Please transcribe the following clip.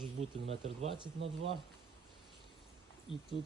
Бути 1,20 м на 2. І тут.